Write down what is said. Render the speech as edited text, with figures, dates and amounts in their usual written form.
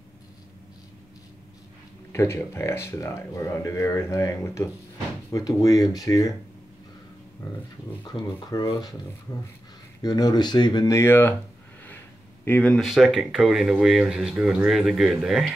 Touch-up pass tonight. We're gonna do everything with the Williams here. All right, so we'll come across, and you'll notice even the second coating of Williams is doing really good there.